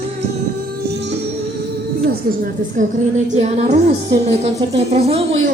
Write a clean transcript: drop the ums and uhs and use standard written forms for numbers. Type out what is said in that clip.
Заслужена артистка України Тіана Рус з сольною концертною програмою.